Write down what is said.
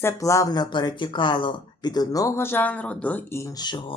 Це плавно перетікало від одного жанру до іншого.